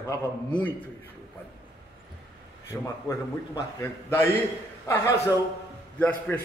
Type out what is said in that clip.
Levava muito isso, o pai. Isso é uma coisa muito marcante. Daí a razão das pessoas.